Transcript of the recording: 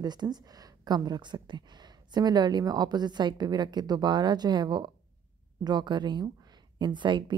Distance कम रख सकते हैं। सिमिलरली मैं ऑपोजिट साइड पे भी रख के दोबारा जो है वो ड्रॉ कर रही हूँ, इन साइड भी।